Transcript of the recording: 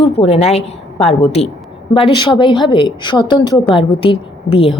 পরে নেয় পার্বতী। বাড়ির সবাই ভাবে স্বতন্ত্র পার্বতীর বিয়ে।